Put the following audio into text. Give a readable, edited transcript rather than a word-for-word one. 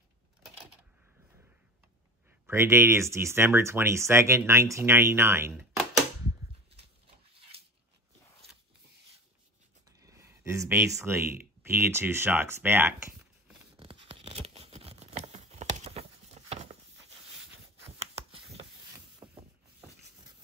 Print date is December 22nd, 1999. This is basically Pikachu Shock's back.